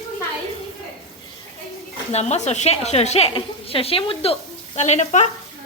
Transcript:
ನಮ್ಮ ಸೊಸೆ ಸೊಸೆ ಸೊಸೆ ಮುದ್ದು ಅಲ್ಲೇನಪ್ಪ?